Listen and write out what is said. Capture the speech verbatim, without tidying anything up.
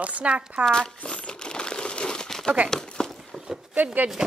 Snack packs. Okay, good, good, good.